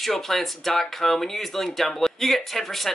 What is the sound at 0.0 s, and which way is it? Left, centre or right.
Speech, centre.